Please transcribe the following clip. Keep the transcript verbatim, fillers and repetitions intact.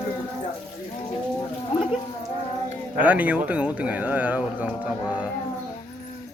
உங்களுக்கு? அதான் நீங்கள் ஊற்றுங்க ஊற்றுங்க. ஏதாவது யாராவது ஒருத்தன் ஊற்றினா போதாதா?